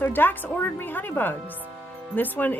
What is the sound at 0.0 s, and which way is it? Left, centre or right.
Speech, left.